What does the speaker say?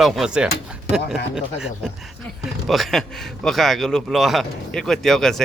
เราหัวแซ่บ อาหารก็เขาจะว่า พ่อค้าก็รูปหล่อ เฮ็ดก๋วยเตี๋ยวก็แซ